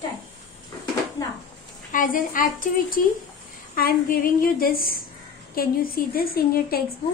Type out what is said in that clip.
Time. Now, as an activity, I am giving you this. Can you see this in your textbook?